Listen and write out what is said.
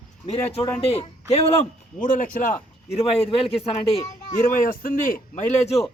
మీరే చూడండి, కేవలం 3,25,000కి ఇస్తానండి. 20 వస్తుంది మైలేజు.